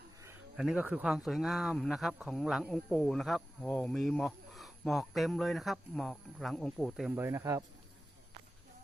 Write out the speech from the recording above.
อันนี้ก็คือความสวยงามนะครับของหลังองค์ปู่นะครับโอ้มีหมอกเต็มเลยนะครับ หมอกหลังองค์ปู่เต็มเลยนะครับ